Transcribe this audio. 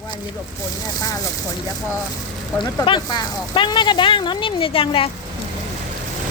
ว่านี่หลบฝนเนี่ยป้าหลบฝนจะพอฝนมันตกจะป้าออก ปังไม่กระด้างเนาะนิ่มดีจังเลย